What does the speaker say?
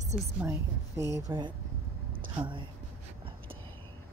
This is my favorite time of day.